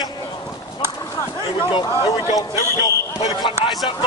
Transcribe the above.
There we go. There we go. There we go. Play the cut. Eyes up.